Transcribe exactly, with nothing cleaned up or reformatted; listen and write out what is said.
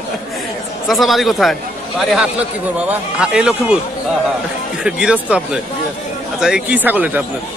চাচা বাড়ি কোথায়? বাড়ি হাট লক্ষ্মীপুর বাবা। এই লক্ষ্মীপুর? গৃহস্থ আপনি? আচ্ছা, এই কি ছাগল এটা আপনার?